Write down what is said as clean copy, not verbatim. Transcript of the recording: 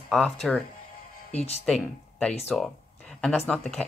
after each thing that he saw. And that's not the case.